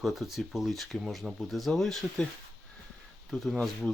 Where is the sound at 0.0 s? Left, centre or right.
Centre.